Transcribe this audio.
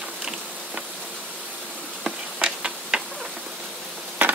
(no speech)